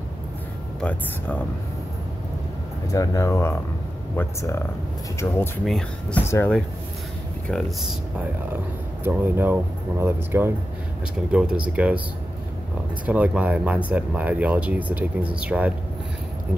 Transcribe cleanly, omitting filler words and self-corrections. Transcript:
But I don't know what the future holds for me necessarily, because I don't really know where my life is going. I just kind of go with it as it goes. It's kind of like my mindset and my ideology is to take things in stride and